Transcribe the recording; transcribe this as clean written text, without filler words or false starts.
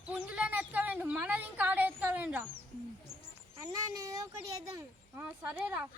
పుంజులను ఎత్తుకవేండు, మనది ఇంకా ఆడ ఎత్తుకవేండ్రా. అన్నా, నేను ఒకటి చేద్దాం. సరేరా.